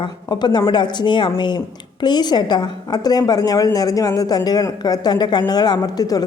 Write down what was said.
ഒപ്പം നമ്മുടെ അച്ഛനെയും അമ്മയെയും. പ്ലീസ് ഏട്ടാ. അത്രയും പറഞ്ഞവൾ നിറഞ്ഞു വന്ന് തന്റെ കണ്ണുകൾ അമർത്തി.